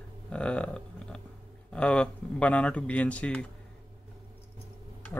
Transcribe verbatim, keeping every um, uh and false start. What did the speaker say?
uh, a banana to B N C.